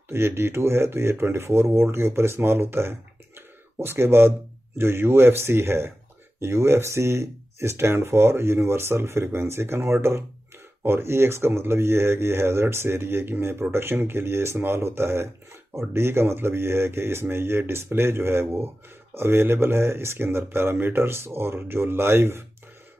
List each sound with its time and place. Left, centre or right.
0.1 s speech: right